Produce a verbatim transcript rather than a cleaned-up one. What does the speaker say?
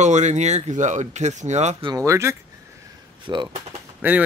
Going in here because that would piss me off because I'm allergic. So, anyway.